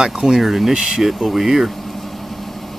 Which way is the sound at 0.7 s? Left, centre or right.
Centre.